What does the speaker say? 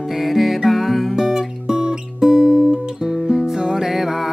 てれば、それは。